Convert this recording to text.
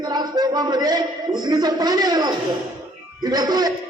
तर आज कोळबामध्ये उजनीचं पाणी आलं असतं. ही व्यथा आहे.